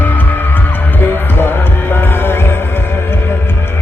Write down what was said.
ด้วยความหมาย